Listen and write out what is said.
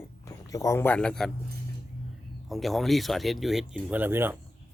เจ้าของบ้านแล้วก็ ของเจ้าของรีสอร์ทเฮ็ดอยู่เฮ็ดกินเพิ่นละพี่น้อง